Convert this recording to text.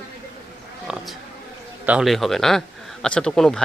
আচ্ছা, তাহলেই হবে না। আচ্ছা, তো কোনো ভাই।